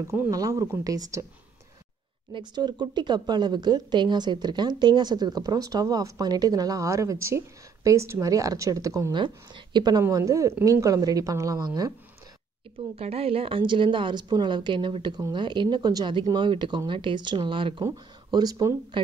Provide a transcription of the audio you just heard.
இருக்கும், நல்லாவும் இருக்கும் டேஸ்ட்டு. நெக்ஸ்ட்டு ஒரு குட்டி கப் அளவுக்கு தேங்காய் சேர்த்துருக்கேன். தேங்காய் சேர்த்ததுக்கப்புறம் ஸ்டவ் ஆஃப் பண்ணிவிட்டு இது நல்லா ஆற வச்சு பேஸ்ட் மாதிரி அரைச்சி எடுத்துக்கோங்க. இப்போ நம்ம வந்து மீன் குழம்பு ரெடி பண்ணலாம் வாங்க. இப்போ கடாயில் 5லேருந்து 6 ஸ்பூன் அளவுக்கு எண்ணெய் விட்டுக்கோங்க. எண்ணெய் கொஞ்சம் அதிகமாகவே விட்டுக்கோங்க, டேஸ்ட்டு நல்லாயிருக்கும். ஒரு ஸ்பூன்.